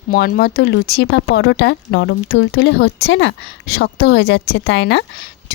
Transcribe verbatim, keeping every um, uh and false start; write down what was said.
মন মতো লুচি বা পরোটা নরম তুলতুলে হচ্ছে না, শক্ত হয়ে যাচ্ছে, তাই না?